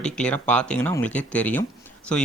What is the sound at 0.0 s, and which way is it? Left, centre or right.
Speech, centre.